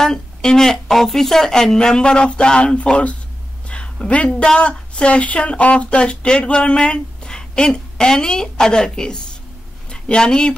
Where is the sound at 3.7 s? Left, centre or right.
Left.